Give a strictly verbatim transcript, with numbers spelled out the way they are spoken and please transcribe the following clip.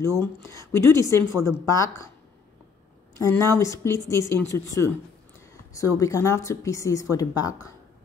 Below. We do the same for the back, and now we split this into two, so we can have two pieces for the back.